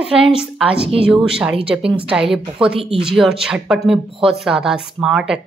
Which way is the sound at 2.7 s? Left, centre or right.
Right.